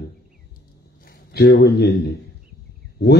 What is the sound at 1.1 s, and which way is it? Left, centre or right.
Speech, left.